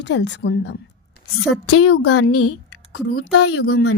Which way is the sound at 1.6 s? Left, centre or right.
Left.